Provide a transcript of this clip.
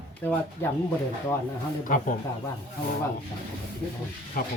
แต่ว่าย้ำมันบ่เดินต่อนะเฮาเลย ครับผม กล้าว่างเฮาเลยว่างตามปกติของมัน ครับผม